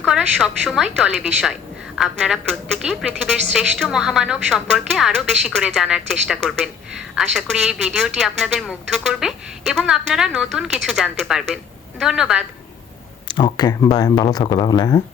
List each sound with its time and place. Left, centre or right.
0.0 s speech: centre
13.2 s speech: centre